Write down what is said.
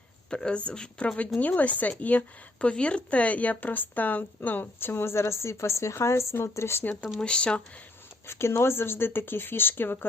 Провиднілося, і повірте, я просто, ну, чому зараз і посміхаюсь внутрішньо, тому що в кіно завжди такі фішки використовуються.